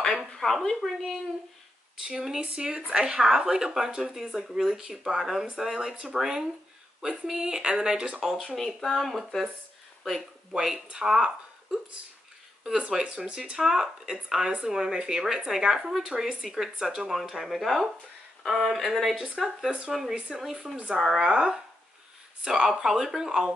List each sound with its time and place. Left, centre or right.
0.3 s speech: centre
2.0 s speech: centre
8.3 s speech: centre
11.1 s speech: centre
12.9 s speech: centre
20.2 s speech: centre